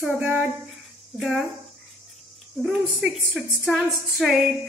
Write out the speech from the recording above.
So that the broomstick should stand straight.